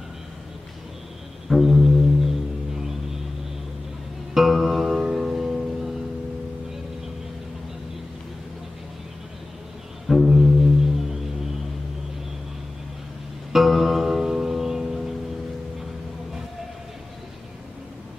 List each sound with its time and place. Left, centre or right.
1.5 s music: centre
4.3 s music: centre
10.0 s music: centre
13.5 s music: centre